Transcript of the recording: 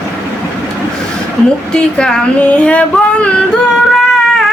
মুক্তিকামী হে বন্ধুরা।